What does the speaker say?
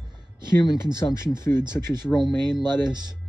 Human consumption foods such as romaine lettuce,